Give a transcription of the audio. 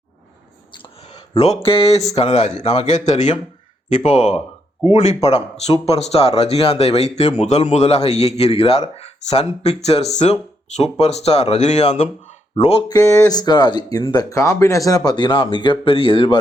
லோகேஷ் கனகராஜ் நமக்கே தெரியும். இப்போது கூலி படம் சூப்பர் ஸ்டார் ரஜினிகாந்தை வைத்து முதல் முதலாக இயக்கியிருக்கிறார். Sun பிக்சர்ஸும் super star ரஜினிகாந்தும் Lokesh Kanagaraj இந்த காம்பினேஷனை பார்த்தீங்கன்னா மிகப்பெரிய எதிர்பார்ப்பு.